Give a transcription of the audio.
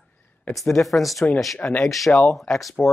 It's the difference between an eggshell export.